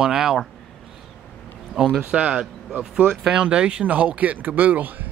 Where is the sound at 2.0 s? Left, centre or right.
Centre; by 5.1 s right.